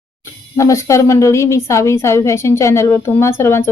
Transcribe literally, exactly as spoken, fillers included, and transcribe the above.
नमस्कार मंडळी, मी सावी, सावी फॅशन चॅनलवर तुम्हा सर्वांचं.